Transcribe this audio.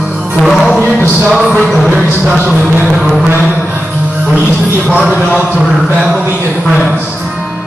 We're all here to celebrate a very special event of a friend who used to be a Barbie doll to her family and friends.